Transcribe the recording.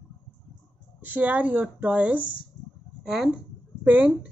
Share your toys and paint.